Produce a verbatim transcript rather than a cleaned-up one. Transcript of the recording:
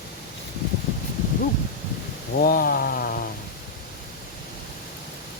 Wow.